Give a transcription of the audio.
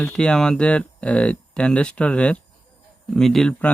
আমাদের ট্রানজিস্টরের মিডিল।